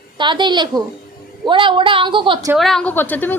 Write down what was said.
তাড়াতাড়ি লেখো। ওরা অঙ্ক করছে, ওরা অঙ্ক করছে, তুমি।